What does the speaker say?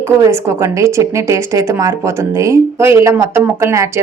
ఎక్కువ వేసుకోకండి, చట్నీ టేస్ట్ అయితే మారిపోతుంది. సో ఇలా మొత్తం ముక్కల్ని యాడ్.